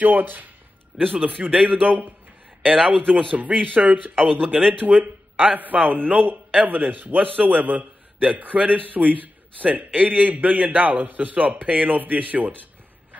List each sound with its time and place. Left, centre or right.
0.0 s a man's voice: right
1.1 s a man's voice: right
2.6 s speech: centre
3.2 s a man's voice: right
4.4 s speech: centre
4.7 s a man's voice: right